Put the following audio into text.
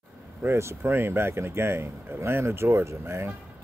Red Supreme back in the game. Atlanta, Georgia, man.